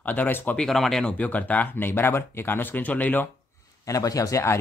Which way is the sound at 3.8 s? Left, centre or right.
Left.